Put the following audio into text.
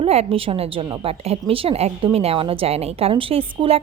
অ্যাডমিশনের জন্য, but admission একদমই নেওয়ানো যায় নাই, কারণ সেই স্কুল।